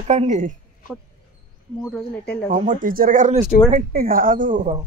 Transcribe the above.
కండి. 3 రోజులు ఎటు వెళ్ళావు? అమ్మో టీచర్ గారు, నేను స్టూడెంట్ కాదు.